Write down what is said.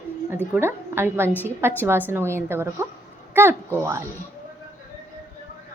అది కూడా అవి మంచిగా పచ్చివాసన పోయేంత వరకు కలుపుకోవాలి.